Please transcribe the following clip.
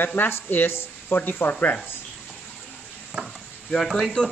Wet mass is 44 grams. We are going to